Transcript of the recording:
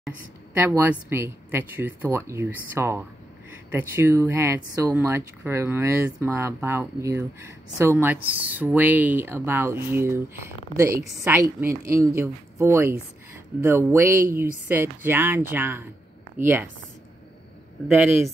That was me that you thought you saw. That you had so much charisma about you, so much sway about you, the excitement in your voice, the way you said John John. Yes, that is.